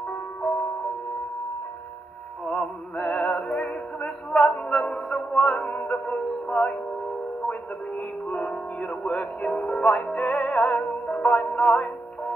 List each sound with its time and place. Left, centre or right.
2.4 s music: centre
3.0 s music: left
3.4 s music: centre
5.3 s music: left